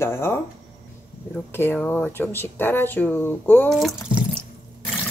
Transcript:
이렇게요. 좀씩 따라주고.